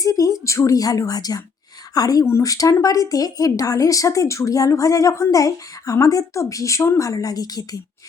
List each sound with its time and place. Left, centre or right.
0.0 s speech: left